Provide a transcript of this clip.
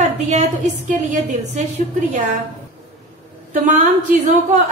कर दिया है, तो इसके लिए दिल से शुक्रिया। तमाम चीजों को।